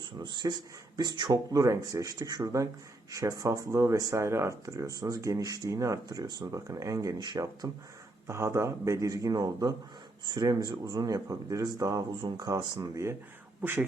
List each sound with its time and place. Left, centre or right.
0.0 s speech: right
6.1 s speech: right
6.5 s speech: right
8.3 s speech: right
10.2 s speech: right
13.6 s speech: right